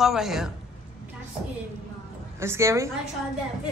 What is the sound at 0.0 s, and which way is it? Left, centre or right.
Speech, centre.